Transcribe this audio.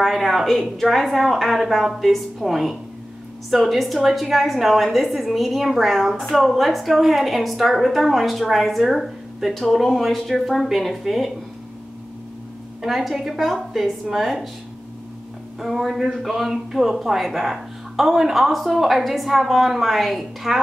Dried out. It dries out at about this point. So just to let you guys know, and this is medium brown. So let's go ahead and start with our moisturizer, the Total Moisture from Benefit. And I take about this much, and we're just going to apply that. Oh, and also I just have on my towel.